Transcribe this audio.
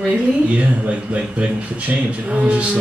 Really? Yeah, like begging for change. And I was just